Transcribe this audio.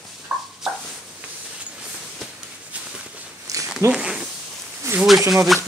Ну, его еще надо.